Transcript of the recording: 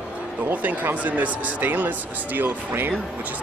The whole thing comes in this stainless steel frame, which is